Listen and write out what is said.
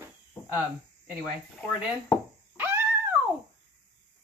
Anyway, pour it in. Ow!